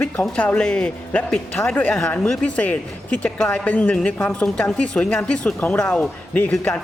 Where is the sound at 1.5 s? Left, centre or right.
Left.